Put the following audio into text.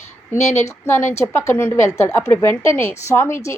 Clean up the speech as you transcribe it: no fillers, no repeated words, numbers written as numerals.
నేను వెళ్తున్నానని చెప్పి అక్కడి నుండి వెళ్తాడు. అప్పుడు వెంటనే స్వామీజీ.